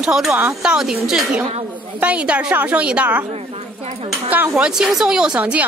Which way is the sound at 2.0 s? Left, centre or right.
Right.